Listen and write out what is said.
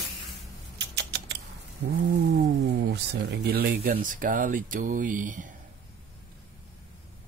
Elegan sekali cuy.